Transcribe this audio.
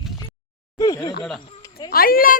ಹಳ್ಳ.